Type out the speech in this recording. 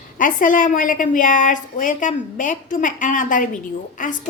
আসসালামু আলাইকুম viewers, welcome back to my another video. আজকে।